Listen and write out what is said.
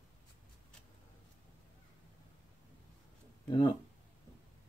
You know.